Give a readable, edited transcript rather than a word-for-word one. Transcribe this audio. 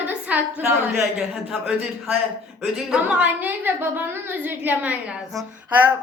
Da saklı bu arada. Tamam gel gel. Hadi tamam ödül. Hayır. Ödül de Ama anne ve babanın özür dilemen lazım. Hayır.